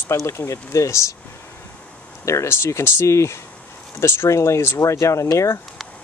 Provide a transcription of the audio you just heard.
By looking at this. There it is. So you can see the string lays right down in there.